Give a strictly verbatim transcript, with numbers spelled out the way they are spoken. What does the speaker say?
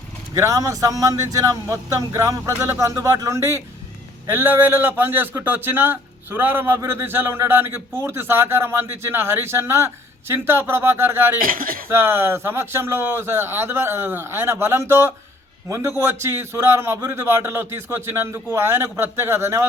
గ్రామకు సంబంధించిన మొత్తం గ్రామ ప్రజలకు అందుబాటులో ఉండి ఎల్లవేళలా పనిచేసుకుంటూ వచ్చిన, సూరారం అభివృద్ధి దిశలో ఉండడానికి పూర్తి సహకారం అందించిన హరీష్ అన్న, చింతా ప్రభాకర్ గారి స- సమక్షంలో స- ఆధ్వ- ఆయన బలంతో ముందుకు వచ్చి సూరారం అభివృద్ధి బాటలో తీసుకొచ్చినందుకు ఆయనకు ప్రత్యేక ధన్యవాదాలు.